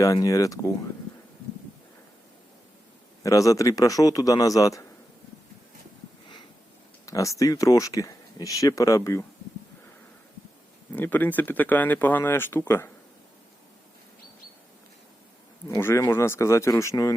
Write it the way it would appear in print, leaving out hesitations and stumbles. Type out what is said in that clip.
Рядков. Раза три пройшов туди-назад. Остив трошки, і ще поробив. І, в принципі, така непогана штука. Уже, можна сказати, ручную.